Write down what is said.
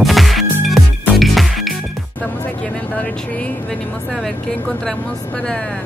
Estamos aquí en el Dollar Tree, venimos a ver qué encontramos para